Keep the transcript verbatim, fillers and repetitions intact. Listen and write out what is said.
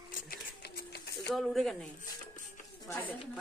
জল উড়ে কেন?